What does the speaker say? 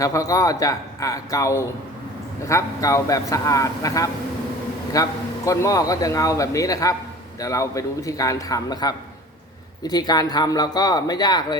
ครับเขาก็จะเกา นะครับ เกาแบบสะอาดนะครับ นะครับก้นหม้อก็จะเงาแบบนี้นะครับเดี๋ยวเราไปดูวิธีการทำนะครับ วิธีการทำเราก็ไม่ยากเลย